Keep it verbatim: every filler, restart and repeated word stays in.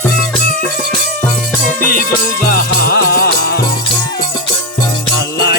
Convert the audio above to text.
নবী দুজাহান। আল্লাহ।